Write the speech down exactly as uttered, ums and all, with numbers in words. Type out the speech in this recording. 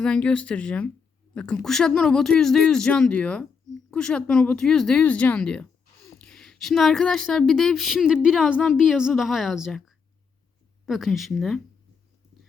Göstereceğim. Bakın, kuşatma robotu yüzde yüz can diyor. Kuşatma robotu yüzde yüz can diyor. Şimdi arkadaşlar, bir de şimdi birazdan bir yazı daha yazacak. Bakın şimdi.